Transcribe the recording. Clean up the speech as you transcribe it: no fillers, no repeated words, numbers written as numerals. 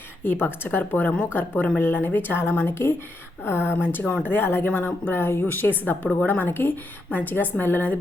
ఈ పచ్చకర్పూరము, కర్పూరం బిళ్ళలు అనేవి చాలా మనకి మంచిగా ఉంటుంది. అలాగే మనం యూజ్ చేసేటప్పుడు కూడా మనకి మంచిగా స్మెల్ అనేది.